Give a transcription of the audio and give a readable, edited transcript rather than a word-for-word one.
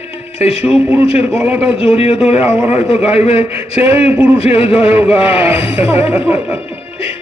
সেই সুপুরুষের গলাটা জড়িয়ে ধরে আমার হয়তো গাইবে সেই পুরুষের জয়গান।